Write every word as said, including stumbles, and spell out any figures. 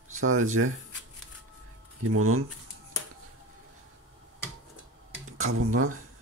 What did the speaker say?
Sadece limonun kabuğundan.